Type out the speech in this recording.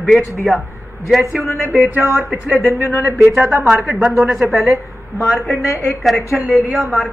बेच दिया। जैसे ही उन्होंने बेचा और पिछले दिन भी उन्होंने बेचा था मार्केट बंद होने से पहले, मार्केट ने एक करेक्शन ले लिया।